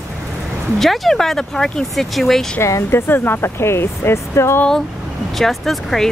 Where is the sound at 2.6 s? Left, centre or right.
Left.